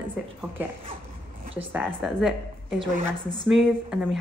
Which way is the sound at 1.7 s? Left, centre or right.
Centre.